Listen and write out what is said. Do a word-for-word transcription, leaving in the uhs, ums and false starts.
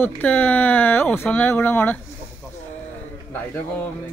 Mot eh, Åsane, hvordan var det? Nei, det var.